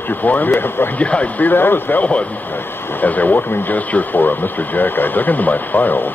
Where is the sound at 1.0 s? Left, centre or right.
Left.